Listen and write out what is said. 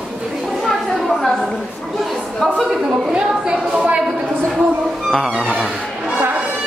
Інформація у нас в алфавітному порядку, як воно має бути по закону. Ага. Так.